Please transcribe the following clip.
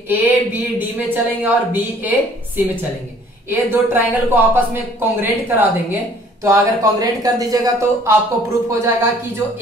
ABD में चलेंगे और BAC में चलेंगे। ये दो ट्रायंगल को आपस में कॉन्ग्रेंट करा देंगे। तो अगर कॉन्ग्रेंट कर दीजिएगा तो आपको प्रूफ हो जाएगा कि जो